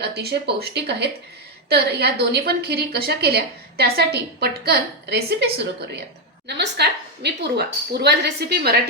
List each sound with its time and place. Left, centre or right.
0.0 s a woman's voice: right